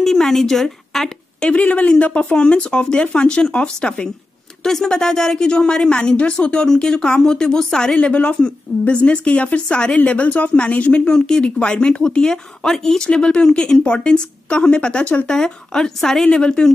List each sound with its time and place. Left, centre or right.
0.0 s speech: centre
1.6 s a woman's voice: left; by 8.0 s centre
8.0 s a woman's voice: left
11.1 s a woman's voice: centre